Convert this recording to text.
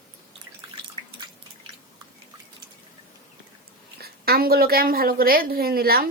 আমগুলোকে আমি ভালো করে ধুয়ে নিলাম।